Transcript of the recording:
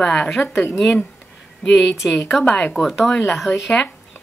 Và rất tự nhiên, duy chỉ có bài của tôi là hơi khác.